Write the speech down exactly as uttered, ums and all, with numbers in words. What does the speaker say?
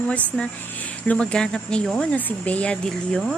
Rumors na lumaganap ngayon na si Bea De Leon.